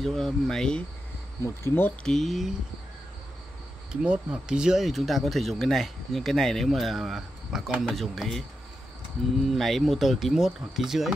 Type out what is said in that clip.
Máy 1 kg 1, ký mốt hoặc ký rưỡi thì chúng ta có thể dùng cái này. Nhưng cái này nếu mà bà con mà dùng cái máy motor ký mốt hoặc ký rưỡi.